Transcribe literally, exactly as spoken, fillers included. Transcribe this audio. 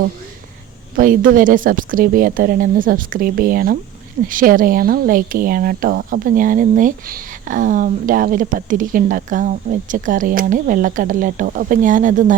അപ്പോൾ ഇതുവരെ സബ്സ്ക്രൈബ് ചെയ്യാത്തവരാണെങ്കിൽ സബ്സ്ക്രൈബ് ചെയ്യണം, ഷെയർ ചെയ്യണം, ലൈക്ക് ചെയ്യണം കേട്ടോ. അപ്പോൾ ഞാനിന്ന് രാവിലെ പത്തിരിക്ക് ഉണ്ടാക്കാൻ വെച്ച കറിയാണ് വെള്ളക്കടല കേട്ടോ. അപ്പോൾ ഞാനത്.